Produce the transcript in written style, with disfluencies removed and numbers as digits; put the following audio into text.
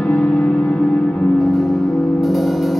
(no speech)